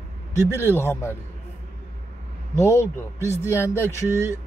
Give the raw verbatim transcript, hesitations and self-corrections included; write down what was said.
Dibil İlham Əliyev. Nə oldu? Biz deyəndə ki,